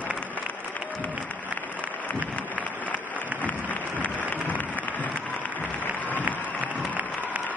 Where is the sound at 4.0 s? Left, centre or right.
Left.